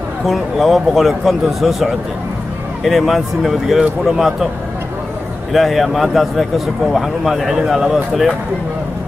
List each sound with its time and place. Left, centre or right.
0.3 s speech: centre
5.5 s speech: centre